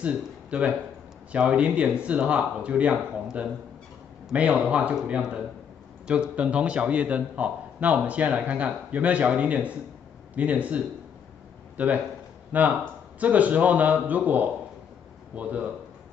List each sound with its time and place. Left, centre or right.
0.0 s a man's voice: centre
4.3 s a man's voice: centre